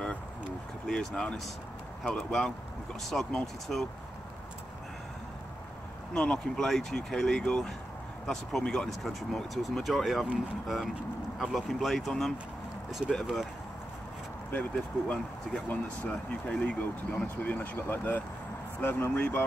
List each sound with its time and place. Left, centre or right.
0.8 s speech: centre
6.1 s speech: centre
11.3 s speech: centre
14.5 s speech: centre